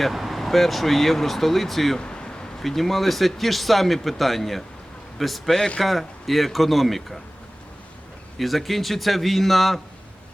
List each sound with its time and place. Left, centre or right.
0.0 s speech: centre
2.0 s a sound: left
2.6 s speech: centre
8.4 s speech: centre